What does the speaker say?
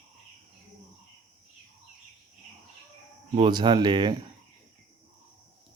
বোঝালে।